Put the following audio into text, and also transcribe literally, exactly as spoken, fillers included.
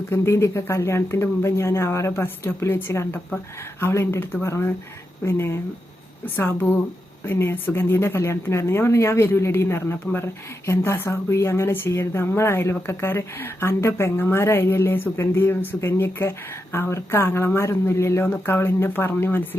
സുഗന്ധിന്റെയൊക്കെ കല്യാണത്തിന്റെ മുമ്പ് ഞാൻ അവരെ ബസ് സ്റ്റോപ്പിൽ വെച്ച് കണ്ടപ്പോൾ അവൾ എന്റെ അടുത്ത് പറഞ്ഞ്, പിന്നെ സാബു പിന്നെ സുഗന്ധിന്റെ കല്യാണത്തിന് പറഞ്ഞു. ഞാൻ പറഞ്ഞു ഞാൻ വരൂലടി എന്ന് പറഞ്ഞു. അപ്പം പറഞ്ഞു, എന്താ സാബു ഈ അങ്ങനെ ചെയ്യരുത്, നമ്മളെ അയൽവക്കക്കാർ എന്റെ പെങ്ങന്മാരായാലല്ലേ സുഗന്ധിയും സുകന്യൊക്കെ, അവർക്ക് ആങ്ങളമാരൊന്നുമില്ലല്ലോ എന്നൊക്കെ അവൾ എന്നെ പറഞ്ഞ് മനസ്സിലാക്കി.